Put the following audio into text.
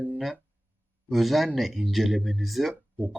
Özenle incelemenizi.